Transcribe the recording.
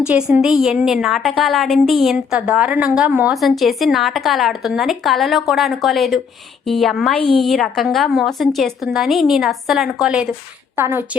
చేసింది, ఎన్ని నాటకాలు ఆడింది, ఇంత దారుణంగా మోసం చేసి నాటకాలు ఆడుతుందని కలలో కూడా అనుకోలేదు. ఈ అమ్మాయి ఈ రకంగా మోసం చేస్తుందని నేను అస్సలు అనుకోలేదు. తను.